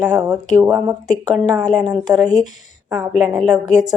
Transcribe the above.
हवं किंवा मग तिकडनं आल्यानंतरही आपल्याला लगेच.